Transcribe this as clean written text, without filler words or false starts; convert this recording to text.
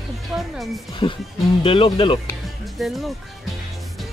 Habar n-am. Deloc, deloc. Deloc.